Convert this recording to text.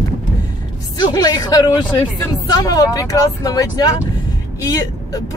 Все, мои хорошие, всем самого прекрасного дня. И